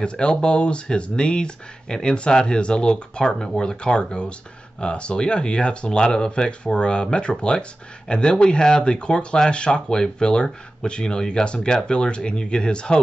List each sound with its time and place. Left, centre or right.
0.0 s speech: left